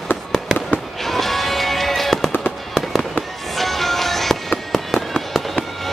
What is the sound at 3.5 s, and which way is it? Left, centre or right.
Music, centre.